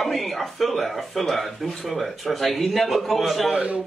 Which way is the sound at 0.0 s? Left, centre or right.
Centre.